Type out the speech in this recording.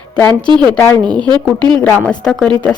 त्यांची हेटाळणी हे कुटील ग्रामस्थ करीत.